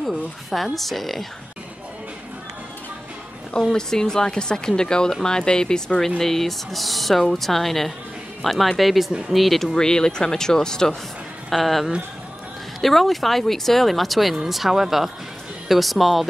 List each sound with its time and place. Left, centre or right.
0.0 s speech: centre
3.5 s a woman's voice: centre
9.8 s a woman's voice: centre
11.5 s speech: centre